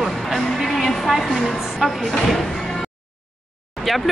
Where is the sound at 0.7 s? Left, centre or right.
Centre.